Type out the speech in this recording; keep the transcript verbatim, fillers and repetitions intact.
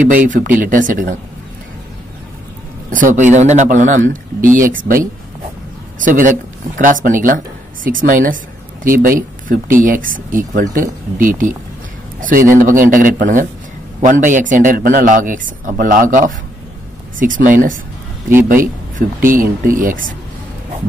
By fifty litres எடுக்கிறாங்க. So இப்போ இதை வந்து என்ன பண்ணலாம்னா dx by, so இப்போ இதை கிராஸ் பண்ணிக்கலாம். Six minus three by fifty x equal to dt. So இது இந்த பக்கம் இன்டகிரேட் பண்ணுங்கள். One by X integrate பண்ணால் லாக் எக்ஸ். அப்போ log of six minus three by fifty into x.